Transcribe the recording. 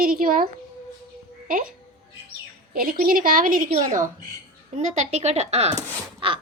ഇരിക്കുവാ? എലിക്കുഞ്ഞിന് കാവലിരിക്കുവാന്നോ? ഇന്ന് തട്ടിക്കോട്ട്. ആ ആ.